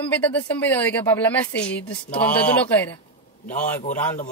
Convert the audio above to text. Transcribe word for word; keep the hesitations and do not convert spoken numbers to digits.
Me invitaste a hacer un video de que para hablarme así, tú, No. con todo tú lo que era. No, es curándome.